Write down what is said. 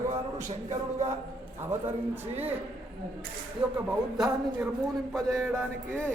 భగవానుడు శంకరుడుగా అవతరించి ఈ యొక్క బౌద్ధాన్ని నిర్మూలింపజేయడానికి.